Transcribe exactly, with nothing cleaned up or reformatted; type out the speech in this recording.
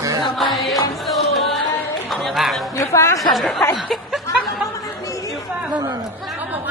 ยูฟ่าหันไป No, no, no.